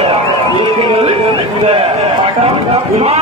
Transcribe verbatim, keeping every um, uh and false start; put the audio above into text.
இருக்கின்றது. இந்த பட்டம்.